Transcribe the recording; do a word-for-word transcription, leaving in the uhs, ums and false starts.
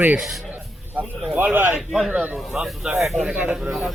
Fresh.